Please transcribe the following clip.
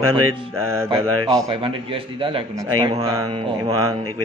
500 dollars. Oh, 500 USD dollar kung Ay nag-start ka. Imuhang equity.